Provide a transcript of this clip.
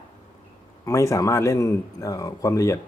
ไม่สามารถเล่นความละเอียด